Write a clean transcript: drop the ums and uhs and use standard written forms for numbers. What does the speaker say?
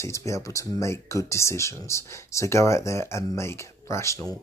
To be able to make good decisions. So go out there and make rational